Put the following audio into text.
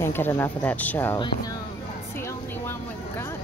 Can't get enough of that show. I know. It's the only one we've got.